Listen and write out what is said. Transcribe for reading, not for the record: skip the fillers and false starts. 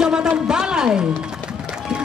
Kecamatan Balai.